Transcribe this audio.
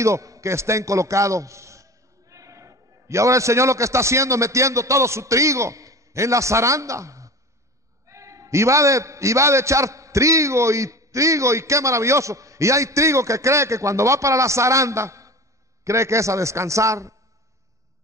Que estén colocados. Y ahora el Señor lo que está haciendo es metiendo todo su trigo en la zaranda. Y va de echar trigo y trigo, y qué maravilloso. Y hay trigo que cree que cuando va para la zaranda, cree que es a descansar.